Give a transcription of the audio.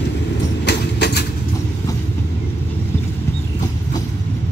(no speech)